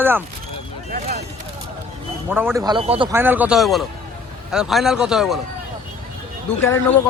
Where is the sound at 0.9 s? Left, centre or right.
Right.